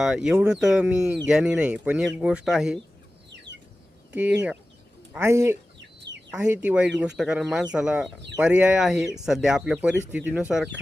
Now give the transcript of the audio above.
एवढं तर मी ज्ञानी नाही, पण एक गोष्ट आहे की आहे आहे ती वाईट गोष्ट, कारण माणसाला पर्याय आहे सध्या आपल्या परिस्थितीनुसार.